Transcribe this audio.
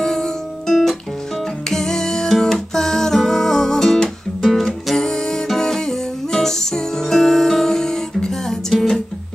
Care about all. Maybe you miss it like I do.